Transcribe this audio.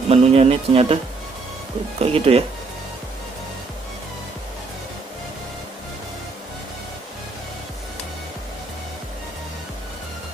Menunya ini ternyata kayak gitu ya.